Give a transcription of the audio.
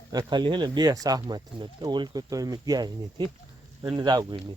આ ખાલી હે ને બે સાહમાંથી નથી ઓલકો તો એમ ગયા નથી અને જાવું નથી.